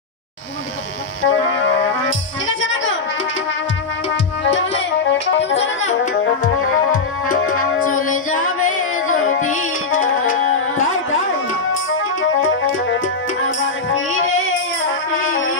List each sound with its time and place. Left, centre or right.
1.2 s music: left
4.5 s music: left
6.4 s music: left
7.3 s music: left
7.8 s music: left
9.0 s music: left
11.7 s music: left